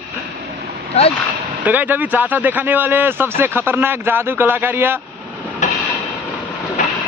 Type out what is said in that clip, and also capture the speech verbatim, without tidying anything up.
तो गाइस अभी चाचा दिखाने वाले सबसे खतरनाक जादू कलाकारिया।